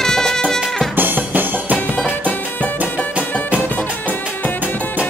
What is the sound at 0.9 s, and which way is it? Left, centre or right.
Drum, right.